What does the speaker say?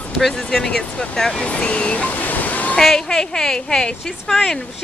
Briz is gonna get swept out to sea. Hey, hey, hey, hey, she's fine.